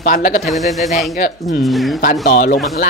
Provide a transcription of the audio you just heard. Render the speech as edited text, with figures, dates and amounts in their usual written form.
ฟันแล้วก็แทงแทงแทงก็ฟันต่อลงมาข้างล่าง